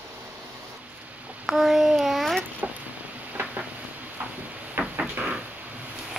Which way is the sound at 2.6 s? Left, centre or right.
Right.